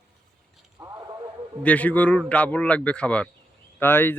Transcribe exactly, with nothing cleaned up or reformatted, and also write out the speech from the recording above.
দেশি গরুর ডাবল লাগবে খাবার, তাই।